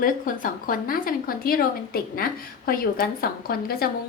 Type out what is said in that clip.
ๆ คุณสองคนน่าจะเป็นคนที่โรแมนติกนะ พออยู่กันสองคนก็จะมุ้ง